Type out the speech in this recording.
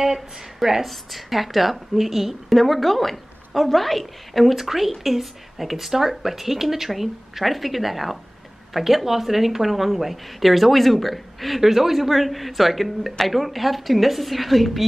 Get dressed, packed up, need to eat, and then we're going. All right. And what's great is I can start by taking the train, try to figure that out. If I get lost at any point along the way, there is always Uber. There's always Uber, so I don't have to necessarily be